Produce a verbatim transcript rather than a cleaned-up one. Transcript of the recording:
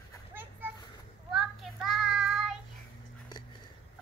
Princess walking by.